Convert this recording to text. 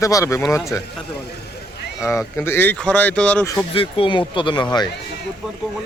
পারবে মনে হচ্ছে। খেতে পারবে। কিন্তু এই খরায় তো আরো সবজি কম উৎপাদন হয়। উৎপাদন কম হলে।